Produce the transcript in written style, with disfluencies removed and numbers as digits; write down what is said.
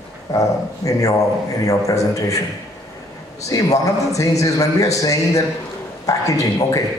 In your presentation. See, one of the things is when we are saying that packaging, okay,